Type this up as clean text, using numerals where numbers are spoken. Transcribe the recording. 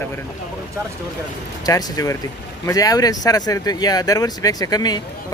पर्यंत? 400 वर. 400च्या वरती, म्हणजे ॲव्हरेज सरासरी या दरवर्षीपेक्षा कमी आहे.